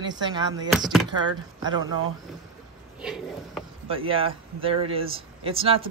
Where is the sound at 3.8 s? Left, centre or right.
Centre.